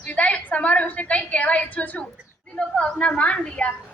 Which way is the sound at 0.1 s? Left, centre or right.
Left.